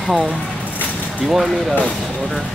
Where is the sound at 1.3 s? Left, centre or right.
Centre.